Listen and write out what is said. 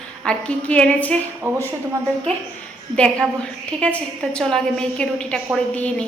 আর কি কি এনেছে অবশ্যই তোমাদেরকে দেখাবো, ঠিক আছে? তো চলো আগে মেয়েকে রুটিটা করে দিয়ে নিই।